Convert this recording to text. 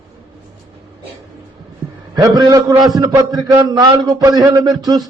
హెబ్రీలకు రాసిన పత్రిక 4:15 మీరు చూస్తే.